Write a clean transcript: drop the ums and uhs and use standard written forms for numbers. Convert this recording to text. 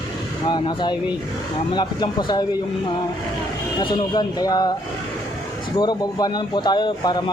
Nasa highway. Malapit lang po sa highway yung nasunugan. Kaya siguro bababa na lang po tayo para.